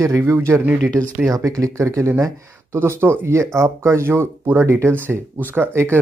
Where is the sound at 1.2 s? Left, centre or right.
Right.